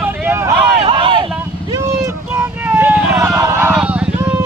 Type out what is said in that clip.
Youth Congress.